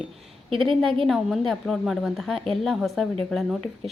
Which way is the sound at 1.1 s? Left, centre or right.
Centre.